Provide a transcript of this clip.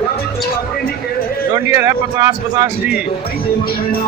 John Deere है 5050 D।